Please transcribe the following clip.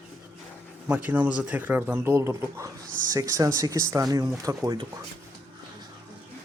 Makinamızı tekrardan doldurduk. 88 tane yumurta koyduk.